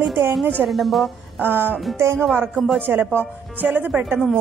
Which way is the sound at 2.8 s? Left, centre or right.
Right.